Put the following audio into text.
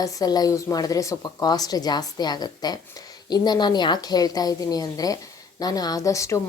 ಎಲ್ಲ ಯೂಸ್ ಮಾಡಿದ್ರೆ ಸ್ವಲ್ಪ ಕಾಸ್ಟ್ ಜಾಸ್ತಿ ಆಗುತ್ತೆ. ಇನ್ನು ನಾನು ಯಾಕೆ ಹೇಳ್ತಾ ಇದ್ದೀನಿ ಅಂದರೆ, ನಾನು ಆದಷ್ಟು.